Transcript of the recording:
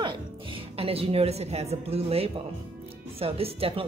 And as you notice, it has a blue label. So this definitely